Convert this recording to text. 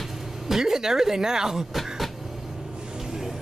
You hitting everything now.